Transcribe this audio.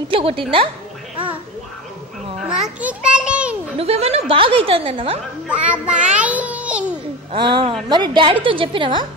ఇట్లా కొట్టిందా? నువ్వేమన్నా బాగా అవుతుందన్నవా? మరి డాడీతో చెప్పినావా?